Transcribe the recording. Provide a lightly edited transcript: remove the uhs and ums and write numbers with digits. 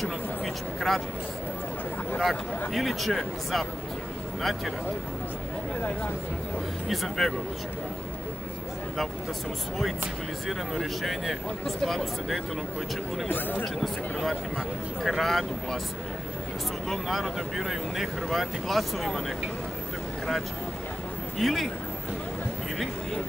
Nam pod kičmu, kradu nas. Dakle, ili će Zapad natjerati Izetbegovića da se usvoji civilizirano rješenje u skladu sa Daytonom koji će onemogućiti da se Hrvatima kradu glasovi, da se u Dom naroda biraju ne Hrvati glasovima ne Hrvata, to je krađa. Ili